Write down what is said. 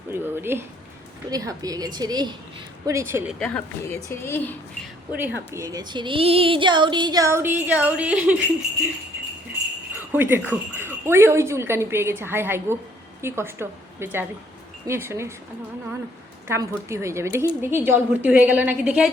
ওরে বাবা রে, ওরে হাঁপিয়ে গেছে রে, ওরে ছেলেটা হাঁপিয়ে গেছে রে, ওরে হাঁপিয়ে গেছে রে, যাও রে যাও রে যাও রে। ওই দেখো, ওই ওই চুলকানি পেয়ে গেছে। হাই হাই গো, কি কষ্ট বেচারি। নিয়ে এসো নিয়ে এসো, আনো আনো আনো, ড্রাম ভর্তি হয়ে যাবে। দেখি দেখি জল ভর্তি হয়ে গেল নাকি, দেখি।